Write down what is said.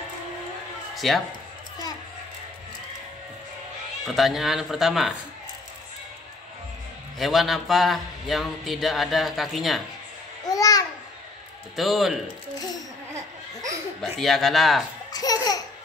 Siap? Siap. Pertanyaan pertama. Hewan apa yang tidak ada kakinya? Ular. Betul. Mbak Tia kalah.